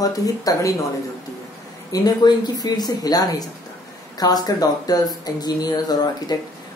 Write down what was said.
बहुत ही तगड़ी नॉलेज होती है, इन्हें कोई इनकी फील्ड से हिला नहीं सकता, खासकर डॉक्टर्स, इंजीनियर्स और आर्किटेक्ट।